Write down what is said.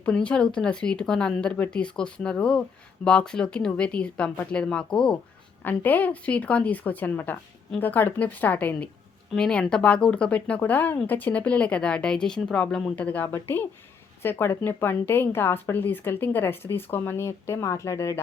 ఎప్పటి నుంచో అడుగుతున్నారు స్వీట్ కార్న్ అందరు పెట్టి తీసుకొస్తున్నారు బాక్స్లోకి, నువ్వే తీసి పంపట్లేదు మాకు అంటే స్వీట్ కార్న్ తీసుకొచ్చాను అనమాట. ఇంకా కడుపు నొప్పి స్టార్ట్ అయింది. నేను ఎంత బాగా ఉడకబెట్టినా కూడా ఇంకా చిన్నపిల్లలే కదా, డైజెషన్ ప్రాబ్లం ఉంటుంది కాబట్టి. సో కడుపు నొప్పి అంటే ఇంకా హాస్పిటల్ తీసుకెళ్తే ఇంకా రెస్ట్ తీసుకోమని అంటే మాట్లాడారు.